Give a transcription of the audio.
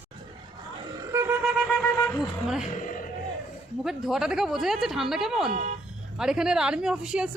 মানে মুখের ধোয়াটা দেখে বোঝা যাচ্ছে ঠান্ডা কেমন। আর এখানের আর্মি অফিসিয়ালস।